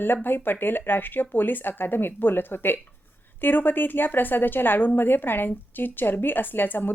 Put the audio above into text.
वल्लभभाई पटेल राष्ट्रीय पोलीस अकादमीत बोलत होते. तिरुपती इथल्या प्रसादाच्या लाडूंमध्ये प्राण्यांची चरबी असल्याचा मुद्दा.